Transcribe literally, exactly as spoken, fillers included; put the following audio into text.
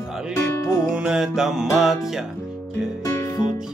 Θα λυπούνε τα μάτια και η φωτιά.